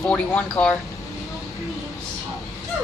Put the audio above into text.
41 car.